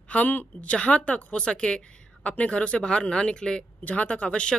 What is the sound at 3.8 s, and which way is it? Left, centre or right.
Speech, left.